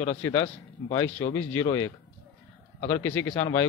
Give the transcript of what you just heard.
8410222401। अगर किसी किसान भाई।